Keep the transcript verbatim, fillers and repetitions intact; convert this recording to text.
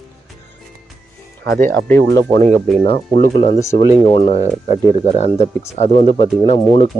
அதே அப்படியே உள்ளே போனீங்க அப்படின்னா உள்ளுக்குள்ளே வந்து சிவலிங்கம் ஒன்று கட்டியிருக்காரு. அந்த பிக்ஸ் அது வந்து பார்த்திங்கன்னா மூணுக்கு.